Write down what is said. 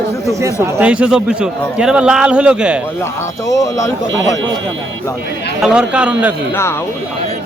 2300 2400। কে রে বা লাল হলো কে? লাল হওয়ার কারণটা কি? না।